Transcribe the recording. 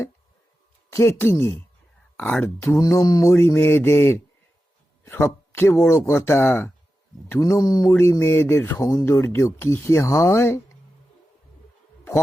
চেকিংয়ে। আর দু নম্বরই মেয়েদের সবচেয়ে বড় কথা, দু নম্বরই মেয়েদের সৌন্দর্য কিসে হয়?